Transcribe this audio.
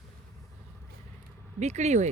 বিক্রি হয়ে।